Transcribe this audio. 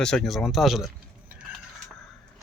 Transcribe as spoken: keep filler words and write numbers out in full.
Сьогодні завантажили.